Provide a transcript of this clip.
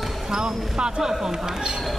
好，8、7號房板。